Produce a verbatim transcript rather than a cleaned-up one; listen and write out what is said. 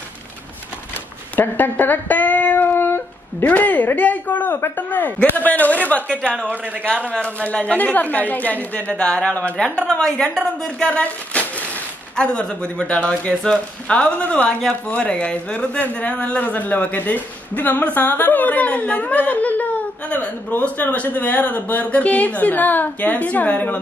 ഡ്യൂഡി ready ആയിക്കോളൂ പെട്ടെന്ന്. Guys, ഞാൻ ഒരു ബക്കറ്റാണ് ഓർഡർ ചെയ്തത്. കാരണം വേറെ ഒന്നല്ല, ഞങ്ങൾക്ക് കഴിക്കാൻ ഇത് തന്നെ ധാരാളമാണ്. രണ്ടെണ്ണമായി രണ്ടെണ്ണം തീർക്കാറാൽ അത് കുറച്ച് ബുദ്ധിമുട്ടാണ്. ഓക്കെ, സോ ആവുന്നത് വാങ്ങിയാ പോരെ ഗൈസ്, വെറുതെ എന്തിനാ? നല്ല രസമല്ലേ ബക്കറ്റ്. ഇത് നമ്മൾ സാധാരണ ഓർഡർ ചെയ്യണല്ല, അതെ ബ്രോസ്റ്റ് ആണ്. പക്ഷെ ഇത് വേറെ burger king K F C കാര്യങ്ങളും.